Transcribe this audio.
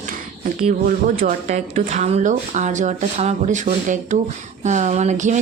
কি বলবো, জ্বরটা একটু থামলো। আর জ্বরটা থামার পরে শরীরটা একটু মানে ঘেমে।